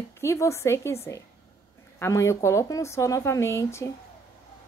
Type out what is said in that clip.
Que você quiser. Amanhã eu coloco no sol novamente.